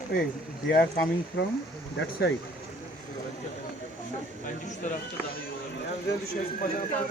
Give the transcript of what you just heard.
Hey, they are coming from that side. Bence şu tarafta daha iyi olabilir.